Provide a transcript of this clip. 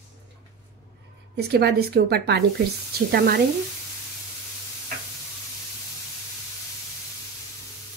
इसके बाद इसके ऊपर पानी फिर छींटा मारेंगे।